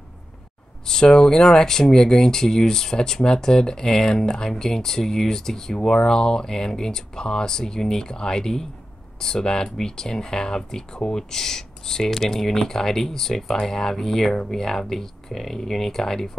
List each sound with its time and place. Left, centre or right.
0.8 s speech: centre